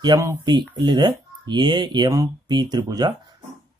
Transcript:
MP ಇಲ್ಲಿದೆ, AMP Tribhuja.